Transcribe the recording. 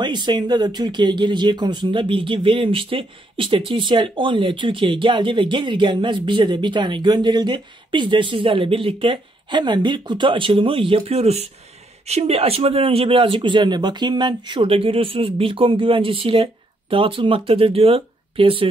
Mayıs ayında da Türkiye'ye geleceği konusunda bilgi verilmişti. İşte TCL 10L Türkiye'ye geldi ve gelir gelmez bize de bir tane gönderildi. Biz de sizlerle birlikte hemen bir kutu açılımı yapıyoruz. Şimdi açmadan önce birazcık üzerine bakayım ben. Şurada görüyorsunuz Bilkom güvencesiyle dağıtılmaktadır diyor. Piyasaya